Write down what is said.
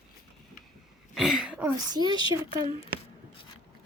Ось ящерка.